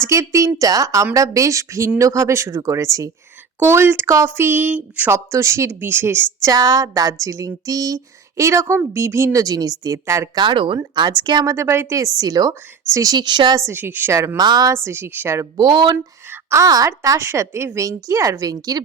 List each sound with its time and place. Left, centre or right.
0.0 s speech: right
3.6 s a woman's voice: right
5.1 s a woman's voice: right
6.5 s speech: right
11.2 s speech: right
11.4 s speech: right
11.9 s speech: right
13.7 s a woman's voice: right
14.3 s speech: right
14.7 s a woman's voice: right
15.5 s speech: right
16.3 s a sound: right
16.6 s speech: right